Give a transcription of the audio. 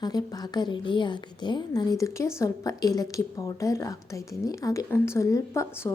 ಹಾಗೆ ಪಾಕ ರೆಡಿ ಆಗಿದೆ. ನಾನು ಇದಕ್ಕೆ ಸ್ವಲ್ಪ ಏಲಕ್ಕಿ ಪೌಡರ್ ಹಾಕ್ತಾಯಿದ್ದೀನಿ. ಹಾಗೆ ಒಂದು ಸ್ವಲ್ಪ.